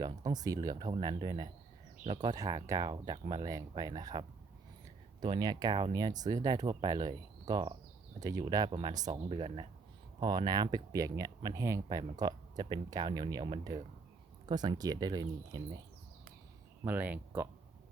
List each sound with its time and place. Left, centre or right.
0.0 s speech: centre
16.8 s speech: centre